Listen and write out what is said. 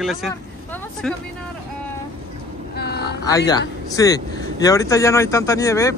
Iglesia. Amor, vamos a caminar allá. Sí. Y ahorita ya no hay tanta nieve.